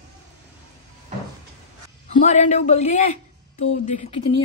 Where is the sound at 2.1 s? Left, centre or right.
Left.